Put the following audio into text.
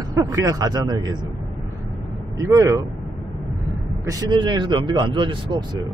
그냥 가잖아요, 계속. 이거예요. 시내 주행에서도 연비가 안 좋아질 수가 없어요.